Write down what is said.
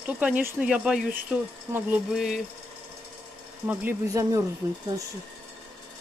То, конечно, я боюсь, что могли бы замерзнуть наши.